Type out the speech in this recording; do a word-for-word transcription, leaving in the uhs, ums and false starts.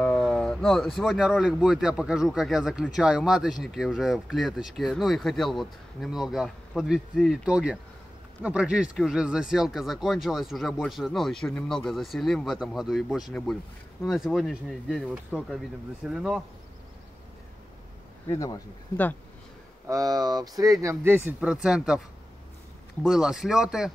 Ну, сегодня ролик будет, я покажу, как я заключаю маточники уже в клеточке. Ну и хотел вот немного подвести итоги. Ну, практически уже заселка закончилась, уже больше, ну, еще немного заселим в этом году и больше не будем. Ну, на сегодняшний день вот столько, видим, заселено. Видно, Машенька? Да. В среднем десять процентов было слеты.